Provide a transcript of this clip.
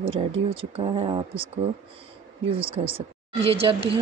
वो रेडी हो चुका है, आप इसको यूज़ कर सकते हैं। ये जब भी।